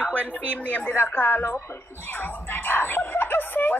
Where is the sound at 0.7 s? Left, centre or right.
Left.